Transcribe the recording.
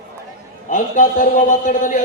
ಅಂಕ ತರುವ ಒತ್ತಡದಲ್ಲಿ.